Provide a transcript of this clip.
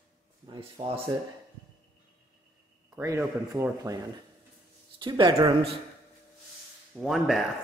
Nice faucet. Great open floor plan. It's 2 bedrooms, 1 bath.